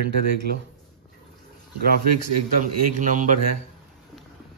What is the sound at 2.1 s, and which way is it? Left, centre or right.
A man's voice, right.